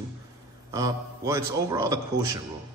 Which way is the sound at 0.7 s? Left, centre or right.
Centre.